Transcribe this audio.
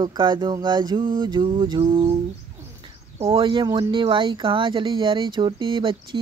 का दूंगा झू झू झू। ओ ये मुन्नी बाई कहाँ चली जा रही छोटी बच्ची।